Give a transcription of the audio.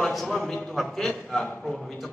অনেক সময় মৃত্যু হারকে প্রভাবিত।